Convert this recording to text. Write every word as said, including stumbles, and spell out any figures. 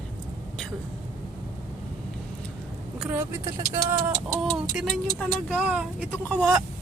Grabe talaga. Oh, tinan nyo talaga. Itong kawa.